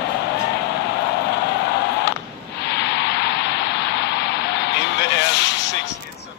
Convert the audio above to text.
In the air, this is six. It's a